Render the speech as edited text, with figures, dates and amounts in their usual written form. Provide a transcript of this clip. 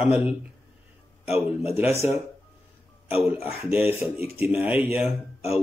العمل أو المدرسة أو الأحداث الاجتماعية أو.